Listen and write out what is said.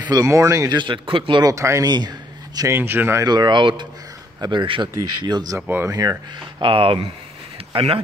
For the morning, just a quick little tiny change and idler out. I better shut these shields up while I'm here. I'm not